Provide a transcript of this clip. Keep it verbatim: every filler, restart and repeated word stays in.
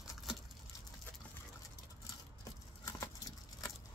(no speech)